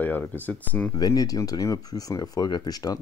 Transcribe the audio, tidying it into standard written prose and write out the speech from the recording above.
Jahre besitzen. Wenn ihr die Unternehmerprüfung erfolgreich bestanden